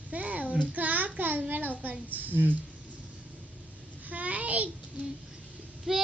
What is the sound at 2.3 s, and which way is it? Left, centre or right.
Speech, left.